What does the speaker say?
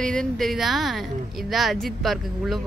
இதுன்னு தெரியுதா? இதுதான் அஜித் பார்க்குக்கு உள்ள.